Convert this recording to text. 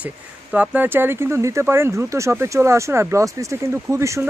তো আপনারা চাইলে কিন্তু নিতে পারেন, দ্রুত শপে চলে আসুন। আর ব্লাউজ পিসটা কিন্তু খুবই সুন্দর।